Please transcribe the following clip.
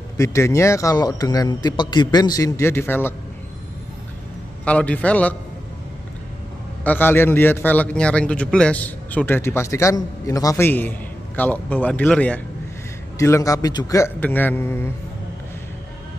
Bedanya kalau dengan tipe G bensin dia di velg. Kalau di velg, kalian lihat velgnya ring 17 sudah dipastikan Innova V kalau bawaan dealer ya. Dilengkapi juga dengan